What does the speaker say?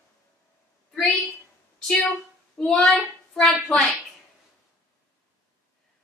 3, 2, 1, front plank.